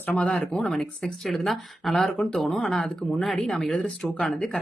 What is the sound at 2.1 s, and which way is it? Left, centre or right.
Speech, centre.